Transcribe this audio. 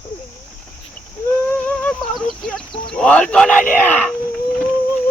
મારું પેટ. બોલતો નહીં લે.